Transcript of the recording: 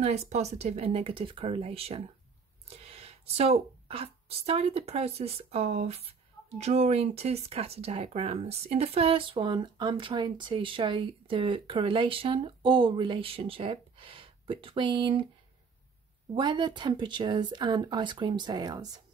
Nice positive and negative correlation. So I've started the process of drawing two scatter diagrams. In the first one, I'm trying to show the correlation or relationship between weather temperatures and ice cream sales.